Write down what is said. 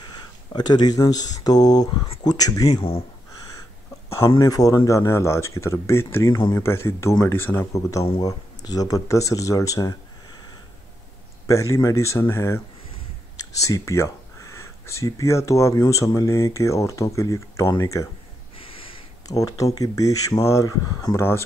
अच्छा, रीज़न्स तो कुछ भी हों, हमने फ़ौरन जाना है इलाज की तरफ। बेहतरीन होम्योपैथी दो मेडिसिन आपको बताऊंगा, ज़बरदस्त रिज़ल्ट्स हैं। पहली मेडिसिन है सीपिया। सीपिया तो आप यूँ समझ लें कि औरतों के लिए एक टॉनिक है। औरतों की बेशुमार अमराज।